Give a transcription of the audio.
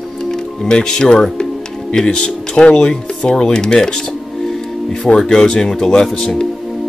And make sure it is totally, thoroughly mixed before it goes in with the lecithin.